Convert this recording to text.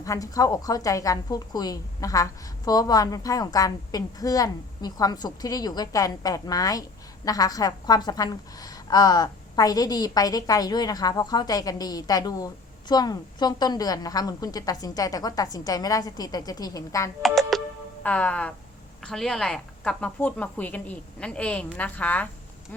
พันธ์เข้าอกเข้าใจกันพูดคุยนะคะ Four of Wands เป็นไพ่ของการเป็นเพื่อน มีความสุขที่ได้อยู่ใกล้กันแปดไม้นะคะความสัมพันธ์ ไปได้ดีไปได้ไกลด้วยนะคะ เพราะเข้าใจกันดี แต่ดูช่วงต้นเดือนนะคะ เหมือนคุณจะตัดสินใจแต่ก็ตัดสินใจไม่ได้สักทีแต่เจทีเห็นการ เขาเรียกอะไรอะกลับมาพูดมาคุยกันอีกนั่นเองนะคะ